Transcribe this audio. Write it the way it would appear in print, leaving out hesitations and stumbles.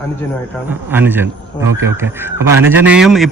അനുജനുമായിട്ടാണ്. അനുജൻ. ഓക്കെ. അപ്പോൾ അനുജനെയും.